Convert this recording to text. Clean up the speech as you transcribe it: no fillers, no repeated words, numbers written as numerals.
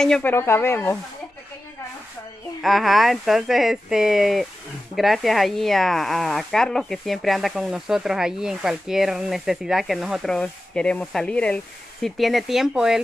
Pero cabemos. Ajá, entonces, gracias allí a Carlos, que siempre anda con nosotros allí en cualquier necesidad que nosotros queremos salir. Él, si tiene tiempo, él.